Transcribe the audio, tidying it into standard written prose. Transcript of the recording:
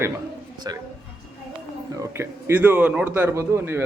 ಸರಿ, ಓಕೆ. ಇದು ನೋಡ್ತಾ ಇರ್ಬೋದು ನೀವು.